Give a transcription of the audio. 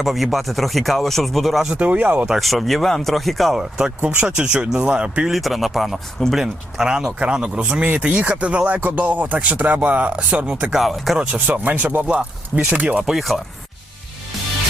Треба в'їбати трохи кави, щоб збудоражити уяву, так що в'їбем трохи кави. Так взагалі чуть-чуть, не знаю, пів літра, напевно. Ну блін, ранок, ранок, розумієте, їхати далеко довго, так що треба сьорбнути кави. Коротше, все, менше бла-бла, більше діла, поїхали.